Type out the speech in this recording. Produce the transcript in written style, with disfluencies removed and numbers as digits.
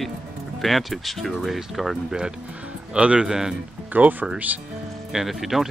Advantage to a raised garden bed other than gophers, and if you don't